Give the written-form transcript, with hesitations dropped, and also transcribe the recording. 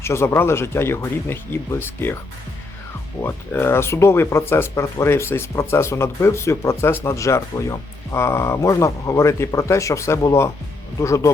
що забрали життя його рідних і близьких. От. Судовий процес перетворився із процесу над вбивцею в процес над жертвою. А можна говорити і про те, що все було дуже добре.